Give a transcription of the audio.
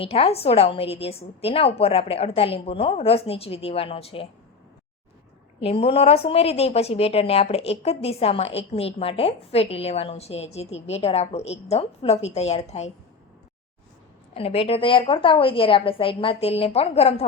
મીઠા સોડા ઉમેરી દઈશું. તેના ઉપર આપણે અડધા લીંબુનો રસ નીચવી દેવાનો છે. લીંબુનો રસ ઉમેરી દઈ પછી બેટરને આપણે એક જ દિશામાં 1 મિનિટ માટે ફેટી લેવાનું છે, જેથી બેટર આપણું એકદમ ફ્લફી તૈયાર થાય. અને બેટર તૈયાર કરતા હોય ત્યારે આપણે સાઈડમાં તેલને પણ ગરમ થવા.